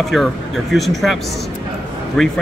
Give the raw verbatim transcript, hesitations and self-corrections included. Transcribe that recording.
Your, your fusion traps, three.